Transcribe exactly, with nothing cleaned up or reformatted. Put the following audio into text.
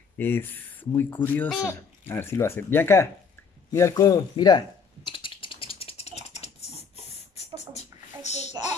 Es muy curiosa. A ver si lo hace. Bianca, mira el codo, mira.